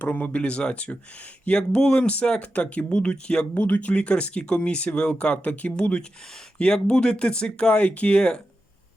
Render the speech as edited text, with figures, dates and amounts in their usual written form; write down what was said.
Про мобілізацію. Як був МСЕК, так і будуть, як будуть лікарські комісії ВЛК, так і будуть. Як буде ТЦК, яке.